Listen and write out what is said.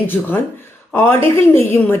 ஜுகான் ஆடைகள் நெய்யும்.